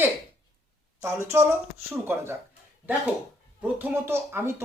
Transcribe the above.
তাহলে চলো শুরু করা যাক। দেখো, প্রথমত আমি